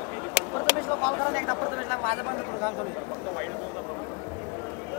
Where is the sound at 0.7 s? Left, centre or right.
Left.